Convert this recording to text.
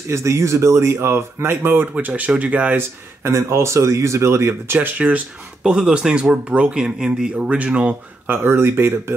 Is the usability of night mode, which I showed you guys, and then also the usability of the gestures. Both of those things were broken in the original early beta build.